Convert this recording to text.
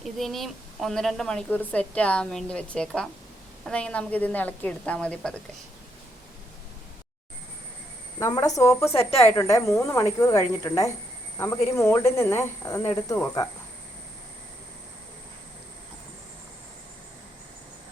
ഇതിനിയും 1-2 മണിക്കൂർ സെറ്റ് ആകാൻ വേണ്ടി വെച്ചേക്കാം. അതെങ്കിൽ നമുക്കിതിന്ന് ഇളക്കിയെടുത്താൽ മതി പതുക്കെ. നമ്മുടെ സോപ്പ് സെറ്റായിട്ടുണ്ട്. 3 മണിക്കൂർ കഴിഞ്ഞിട്ടുണ്ട്. നമുക്കിനി മോൾഡിൽ നിന്ന് അതൊന്ന് എടുത്തു നോക്കാം.